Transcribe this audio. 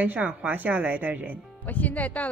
上滑下来的人。我现在到。